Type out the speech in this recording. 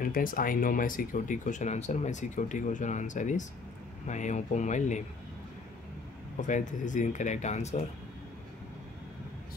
And friends, I know my security question answer. My security question answer is my Oppo mobile name. So friends, this is the incorrect answer.